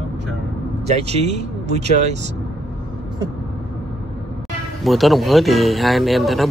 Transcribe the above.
Giải trí, vui chơi. Vừa tới Đồng Hới thì hai anh em thấy đói.